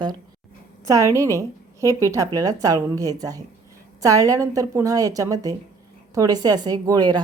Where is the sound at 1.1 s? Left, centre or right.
Centre.